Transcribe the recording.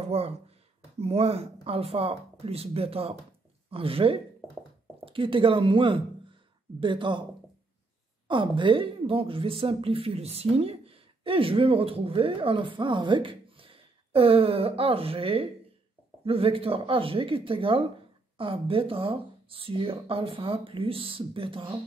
Avoir moins alpha plus bêta AG qui est égal à moins bêta AB. Donc je vais simplifier le signe et je vais me retrouver à la fin avec AG, le vecteur AG qui est égal à bêta sur alpha plus bêta.